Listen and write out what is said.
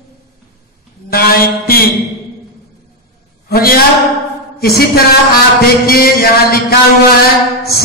19 हो गया। इसी तरह आप देखिए यहां लिखा हुआ है।